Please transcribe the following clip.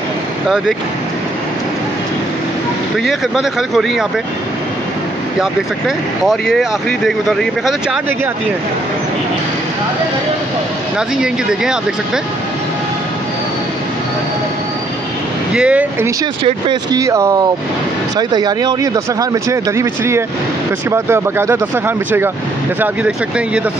देख तो ये खिदमत खल्क हो रही है यहाँ पे, ये आप देख सकते हैं। और ये आखिरी देग उतर रही है, मेरे ख्याल से 4 देगें आती हैं। नाज़रीन ये इनकी देगें हैं, आप देख सकते हैं। ये इनिशियल स्टेट पे इसकी सारी तैयारियाँ हो रही हैं। दस्तरखान बिछे हैं, दरी बिछ रही है, फिर इसके बाद बाकायदा दस्तरखान बिछेगा। जैसे आप ये देख सकते हैं ये दस्तरखान।